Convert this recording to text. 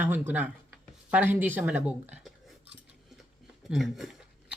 Ahon ko na. Para hindi siya malabog.